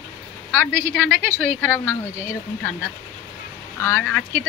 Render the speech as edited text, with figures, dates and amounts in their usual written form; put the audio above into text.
আর বেশি ঠান্ডা খেয়ে শরীর খারাপ না হয়ে যায়, এরকম ঠান্ডা। আর আজকে তো